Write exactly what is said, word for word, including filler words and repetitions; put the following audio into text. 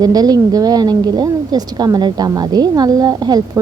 ഇതിന്റെ ലിങ്ക് വേണമെങ്കിൽ just comment ഇട്ടാൽ മതി. നല്ല ഹെൽപ്ഫുൾ.